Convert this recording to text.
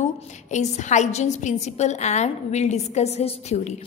Is Huygens principle and we'll discuss his theory.